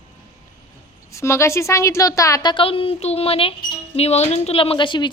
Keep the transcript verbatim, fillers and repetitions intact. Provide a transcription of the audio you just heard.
मगाशी सांगितलं होतं, आता काऊन तू म्हणे? मी म्हणून तुला मगाशी.